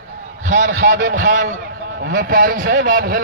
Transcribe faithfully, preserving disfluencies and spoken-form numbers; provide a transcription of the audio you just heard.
खान खादिम खान व्यापारी साहब आप।